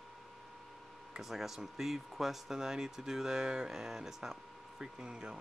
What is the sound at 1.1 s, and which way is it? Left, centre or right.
Speech, centre.